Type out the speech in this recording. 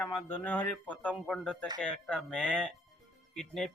আমার দনহরি প্রথম খণ্ড থেকে একটা মেয়ে কিডন্যাপ।